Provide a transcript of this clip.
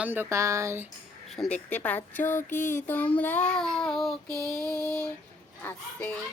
অন্ধকার। দেখতে পাচ্ছ কি তোমরা ওকে? আসছে।